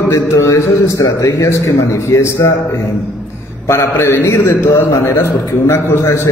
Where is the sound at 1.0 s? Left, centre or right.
Left.